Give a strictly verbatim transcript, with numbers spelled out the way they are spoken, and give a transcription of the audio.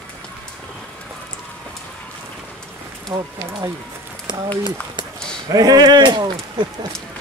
Forza, dai. Ciao. Eh. Ciao.